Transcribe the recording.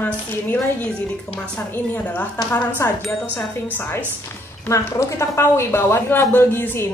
Nilai gizi di kemasan ini adalah takaran saji atau serving size. Nah, perlu kita ketahui bahwa di label gizi